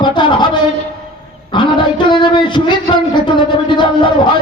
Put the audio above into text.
পাচার হবে, কানাডায় চলে যাবে, সুইস ব্যাংকে চলে যাবে, যদি আল্লাহর ভয়।